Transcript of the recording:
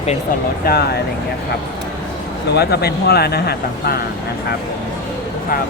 เป็นส่วนลดได้อะไรเงี้ยครับ หรือว่าจะเป็นพวกร้านอาหารต่างๆนะครับ ครับ